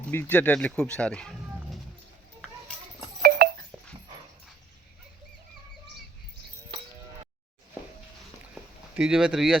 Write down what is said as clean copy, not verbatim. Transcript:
બીજટ એટલી ખૂબ સારી. ત્રીજો વેતર વિયા.